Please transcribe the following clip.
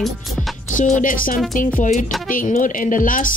So that's something for you to take note. And the last